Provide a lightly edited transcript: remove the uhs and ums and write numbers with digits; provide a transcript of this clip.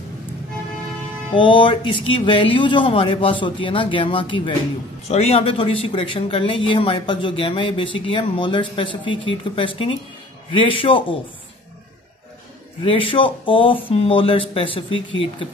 और इसकी वैल्यू जो हमारे पास होती है ना, गैमा की वैल्यू, सॉरी यहाँ पे थोड़ी सी करेक्शन कर लें, ये हमारे पास जो गैमा है ये बेसिकली है molar specific heat capacity नहीं, ratio of molar specific heat।